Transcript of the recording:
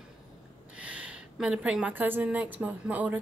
I'm gonna prank my cousin next, my older